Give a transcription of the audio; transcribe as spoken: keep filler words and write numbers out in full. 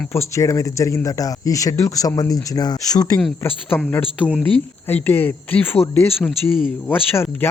Compose చేయడం అయితే జరిగిందట. ఈ షెడ్యూల్ కు సంబంధించిన షూటింగ్ ప్రస్తుతం నడుస్తూ ఉంది. అయితే three four days నుంచి వర్షాలు.